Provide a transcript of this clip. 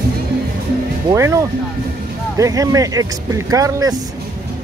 Bueno, déjenme explicarles.